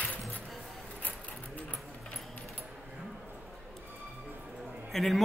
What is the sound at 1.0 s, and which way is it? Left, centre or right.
Sewing machine, left.